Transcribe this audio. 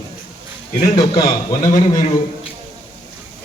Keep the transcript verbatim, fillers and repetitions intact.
వినండి, ఒక్క one hour మీరు.